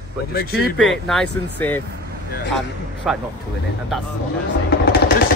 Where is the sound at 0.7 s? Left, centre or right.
Centre.